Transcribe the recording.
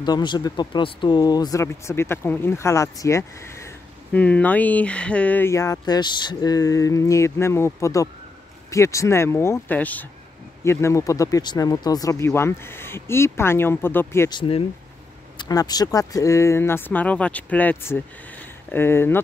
Żeby po prostu zrobić sobie taką inhalację. No i ja też niejednemu podopiecznemu, też jednemu podopiecznemu to zrobiłam i paniom podopiecznym na przykład nasmarować plecy. No.